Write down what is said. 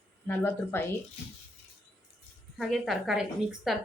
40 ರೂಪಾಯಿ. ಹಾಗೆ ತರಕಾರಿ, ಮಿಕ್ಸ್ ತರಕಾರಿ.